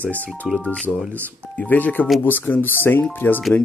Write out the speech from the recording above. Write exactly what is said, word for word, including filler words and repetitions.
A estrutura dos olhos. E veja que eu vou buscando sempre as grandes